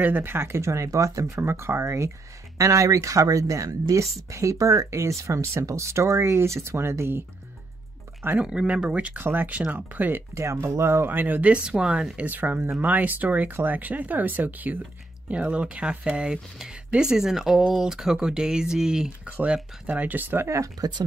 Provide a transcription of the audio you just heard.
Of the package when I bought them from Mercari, and I recovered them. This paper is from Simple Stories. It's one of the, I don't remember which collection. I'll put it down below. I know this one is from the My Story collection. I thought it was so cute. You know, a little cafe. This is an old Cocoa Daisy clip that I just thought, yeah, put some